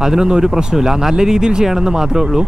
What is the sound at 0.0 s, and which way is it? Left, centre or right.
Speech, centre.